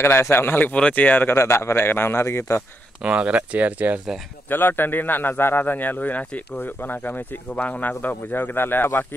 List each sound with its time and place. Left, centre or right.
0.0 s speech: left
3.0 s speech: centre
4.5 s speech: left